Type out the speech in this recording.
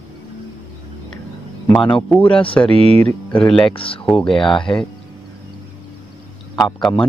मानो पूरा शरीर रिलैक्स हो गया है। आपका मन।